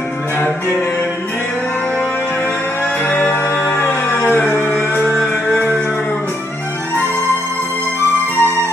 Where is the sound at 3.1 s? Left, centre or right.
Left.